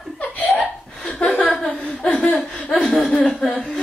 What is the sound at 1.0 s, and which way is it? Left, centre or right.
Chuckle, left.